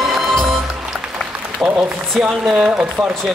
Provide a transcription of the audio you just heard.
O oficjalne otwarcie.